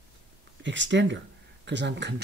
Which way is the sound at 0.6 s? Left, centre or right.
Right.